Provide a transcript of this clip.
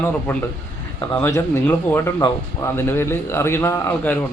ഉറപ്പുണ്ട്. എന്താണെന്ന് വെച്ചാൽ നിങ്ങൾ പോയിട്ടുണ്ടാവും, അതിന്റെ പേരിൽ അറിയുന്ന ആൾക്കാരുമുണ്ട്.